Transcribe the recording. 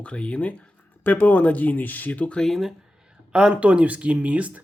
України, ППО «Надійний щит України», Антонівський міст.